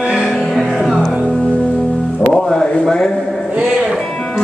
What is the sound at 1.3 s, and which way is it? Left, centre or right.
Music, centre.